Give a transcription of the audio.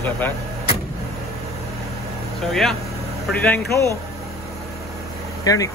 That back. So yeah, pretty dang cool. If you have any